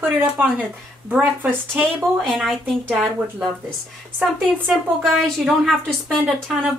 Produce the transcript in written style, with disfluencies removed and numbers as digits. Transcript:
Put it up on his breakfast table, and I think Dad would love this. Something simple, guys. You don't have to spend a ton of